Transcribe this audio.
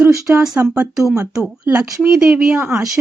ಅದೃಷ್ಟ, ಸಂಪತ್ತು ಮತ್ತು ಲಕ್ಷ್ಮೀದೇವಿಯ.